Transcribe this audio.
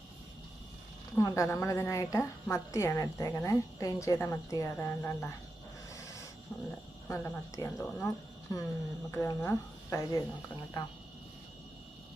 കേട്ടോ, നമ്മളിതിനായിട്ട് മത്തിയാണ് എടുത്തേക്കുന്നത്. ക്ലീൻ ചെയ്ത മത്തി. അത് കണ്ട, നല്ല നല്ല മത്തിയാന്ന് തോന്നുന്നു. നമുക്കിതൊന്ന് ഫ്രൈ ചെയ്ത് നോക്കാം കേട്ടോ.